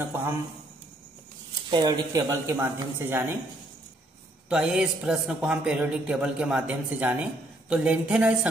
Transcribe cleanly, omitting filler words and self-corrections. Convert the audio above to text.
को हम periodic table के माध्यम से जानें। तो आइए इस प्रश्न को हम पीरियोडिक टेबल के माध्यम से जानें। तो लेंथेनाइड।